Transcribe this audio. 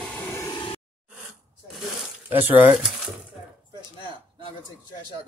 That's right. Professional. Now I'm gonna take the trash out.